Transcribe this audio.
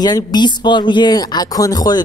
یعنی 20 بار روی account.